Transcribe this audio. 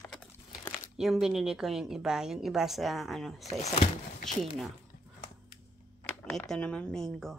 Yung binili ko yung iba sa ano, sa isang Chino. Ito naman mango.